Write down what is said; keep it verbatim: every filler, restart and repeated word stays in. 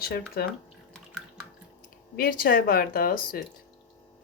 Çırptım. Bir çay bardağı süt.